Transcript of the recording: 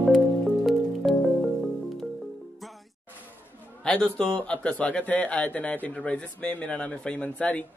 हाय दोस्तों, आपका स्वागत है आयत अनायत एंटरप्राइजेस में। मेरा नाम है फ़हीम अंसारी।